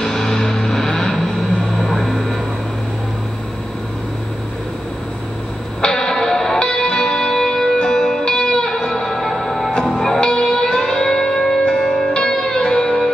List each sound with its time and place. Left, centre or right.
0.0 s music: centre
2.0 s vehicle: centre
5.9 s music: centre
11.1 s church bell: centre
11.6 s music: left